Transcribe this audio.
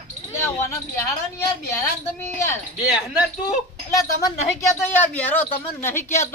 એટલે ઓને બિહારો ને યાર, બિહારા ને તમે યાર. બેહને તું. એટલે તમને નહીં કહેતો યાર, બિહારો તમને નહીં કહેતો.